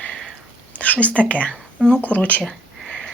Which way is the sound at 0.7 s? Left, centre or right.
Left.